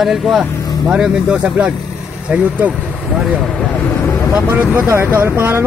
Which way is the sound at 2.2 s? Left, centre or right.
Centre.